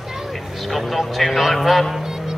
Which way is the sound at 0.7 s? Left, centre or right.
Centre.